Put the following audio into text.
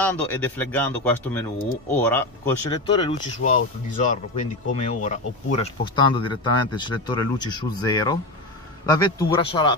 E deflaggando questo menu, ora col selettore luci su auto di giorno, quindi come ora, oppure spostando direttamente il selettore luci su 0, la vettura sarà